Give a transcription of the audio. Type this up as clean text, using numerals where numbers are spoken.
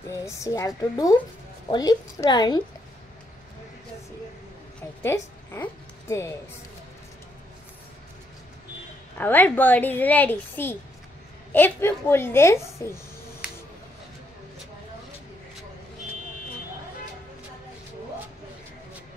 This you have to do only front, see, like this and this. Our bird is ready. See, if you pull this, see.